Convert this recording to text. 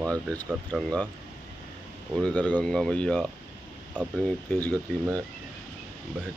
हमारे देश का तिरंगा। और इधर गंगा मैया अपनी तेज गति में बह।